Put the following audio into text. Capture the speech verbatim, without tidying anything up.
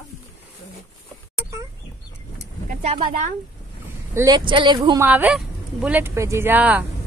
कच्चा बादाम। ले चले घुमावे बुलेट पे जीजा।